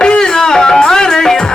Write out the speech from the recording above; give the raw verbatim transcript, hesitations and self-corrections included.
రారయ్యా.